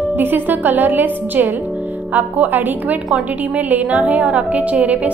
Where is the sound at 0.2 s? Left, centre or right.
Right.